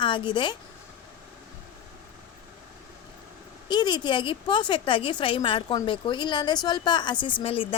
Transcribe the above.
ಆಗಿದೆ. ಈ ರೀತಿಯಾಗಿ ಪರ್ಫೆಕ್ಟಾಗಿ ಫ್ರೈ ಮಾಡ್ಕೊಳ್ಬೇಕು, ಇಲ್ಲಾಂದರೆ ಸ್ವಲ್ಪ ಹಸಿ ಸ್ಮೆಲ್ ಇದ್ದ.